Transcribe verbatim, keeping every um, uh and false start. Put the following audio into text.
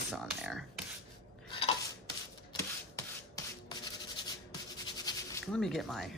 On there. Let me get my